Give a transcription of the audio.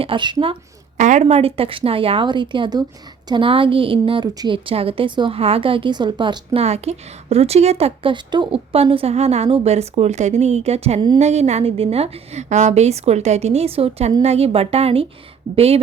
ಅರಿಶಿನ ಆ್ಯಡ್ ಮಾಡಿದ ತಕ್ಷಣ ಯಾವ ರೀತಿ ಅದು ಚೆನ್ನಾಗಿ ಇನ್ನೂ ರುಚಿ ಹೆಚ್ಚಾಗುತ್ತೆ. ಸೊ ಹಾಗಾಗಿ ಸ್ವಲ್ಪ ಅರಿಶಿನ ಹಾಕಿ ರುಚಿಗೆ ತಕ್ಕಷ್ಟು ಉಪ್ಪನ್ನು ಸಹ ನಾನು ಬೆರೆಸ್ಕೊಳ್ತಾ ಇದ್ದೀನಿ. ಈಗ ಚೆನ್ನಾಗಿ ನಾನು ಇದನ್ನು ಬೇಯಿಸ್ಕೊಳ್ತಾ ಇದ್ದೀನಿ. ಸೊ ಚೆನ್ನಾಗಿ ಬಟಾಣಿ.